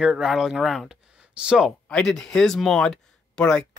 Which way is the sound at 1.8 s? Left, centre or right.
Centre.